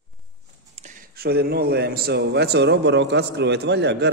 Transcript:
Šodien nolēmu savu veco Roborocku atskrūvēt vaļā.